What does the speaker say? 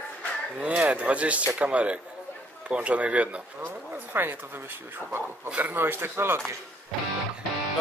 Nie, 20 kamerek połączonych w jedno. No, bardzo fajnie to wymyśliłeś, chłopaku. Ogarnąłeś technologię.